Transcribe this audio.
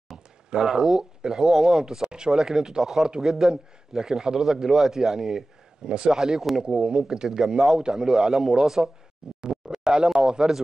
يعني الحقوق عموما ما بتسقطش، ولكن انتوا اتاخرتوا جدا. لكن حضرتك دلوقتي يعني النصيحة ليكم انكم ممكن تتجمعوا وتعملوا اعلام وراثه، اعلام وفرز.